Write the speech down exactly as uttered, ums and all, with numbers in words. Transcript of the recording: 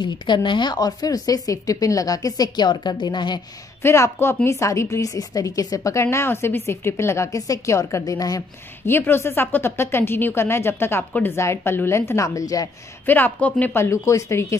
Pleat करना है और फिर उसे सेफ्टी पिन लगा के सिक्योर कर देना है। फिर आपको अपनी सारी प्लीट्स इस तरीके से पकड़ना है और उसे भी सेफ्टी पिन लगा के सिक्योर कर देना है। ये प्रोसेस आपको तब तक कंटिन्यू करना है जब तक आपको डिजायर्ड पल्लू लेंथ ना मिल जाए। फिर आपको अपने पल्लू को इस तरीके